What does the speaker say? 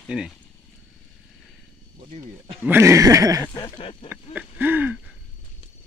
Ini. Buat dewi ya. Mana?